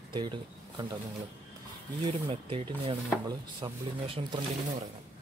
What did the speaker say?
Method കണ്ടോ നിങ്ങൾ? ഈ ഒരു മെത്തേഡിനെയാണ് നമ്മൾ സബ്ലിമേഷൻ പ്രിൻറ്റിംഗ് എന്ന് പറയുന്നത്.